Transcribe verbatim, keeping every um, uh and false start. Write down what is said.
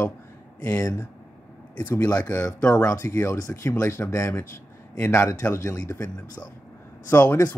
And it's gonna be like a third round T K O, just accumulation of damage and not intelligently defending himself. So in this